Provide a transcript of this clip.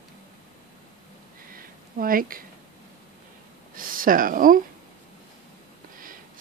Like so.